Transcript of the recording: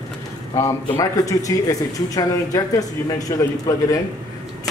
The Micro 2T is a two-channel injector, so you make sure that you plug it in.